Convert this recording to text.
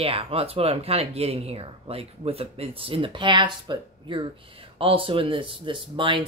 Yeah, well, that's what I'm kind of getting here. Like, it's in the past, but you're also in this mind.